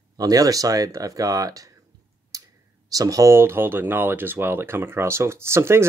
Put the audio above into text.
On the other side, I've got some hold, hold acknowledge as well that come across. So some things